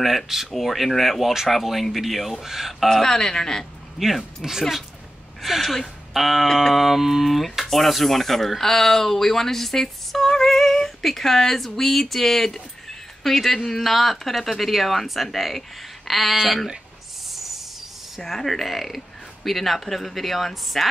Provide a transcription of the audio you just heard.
Internet or internet while traveling video. It's about internet. Yeah. Yeah, essentially. What else do we want to cover? Oh, we wanted to say sorry because we did not put up a video on Sunday. And Saturday. Saturday. We did not put up a video on Saturday.